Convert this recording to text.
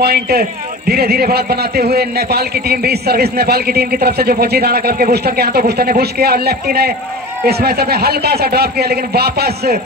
Point धीरे धीरे बढ़त बनाते हुए नेपाल की टीम भी सर्विस नेपाल की टीम की तरफ से जो पहुंची राणा क्लब के बूस्टर के हाथों, बूस्टर ने बूस्ट किया और लेफ्टी ने इसमें सबने हल्का सा ड्रॉप किया, लेकिन वापस।